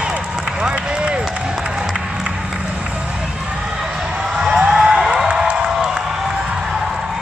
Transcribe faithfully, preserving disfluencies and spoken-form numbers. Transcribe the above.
Party!